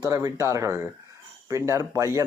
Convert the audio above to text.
உத்தரவிட்டார்கள். பின்னர் பையன்.